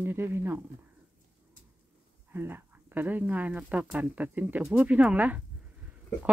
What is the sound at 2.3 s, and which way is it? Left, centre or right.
Speech, right.